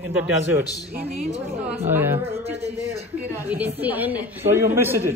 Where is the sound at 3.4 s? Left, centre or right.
Centre.